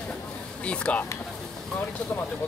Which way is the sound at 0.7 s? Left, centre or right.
Centre.